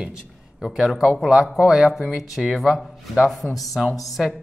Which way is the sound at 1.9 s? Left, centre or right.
Centre.